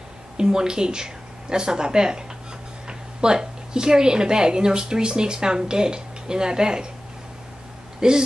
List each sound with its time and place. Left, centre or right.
0.4 s speech: centre
8.0 s speech: centre